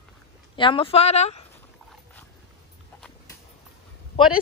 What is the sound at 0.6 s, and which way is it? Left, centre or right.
Speech, centre.